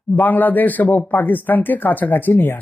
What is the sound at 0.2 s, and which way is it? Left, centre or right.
Speech, left.